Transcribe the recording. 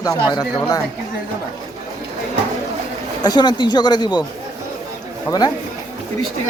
দাম হয় রাত্রেবেলা। শোনেন, 300 করে দিব, হবে না? 30 টাকা।